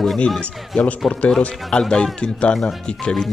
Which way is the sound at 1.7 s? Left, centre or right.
Left.